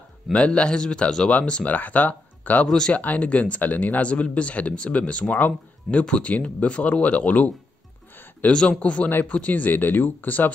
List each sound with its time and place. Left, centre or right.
0.3 s speech: left
1.6 s speech: left
8.5 s speech: left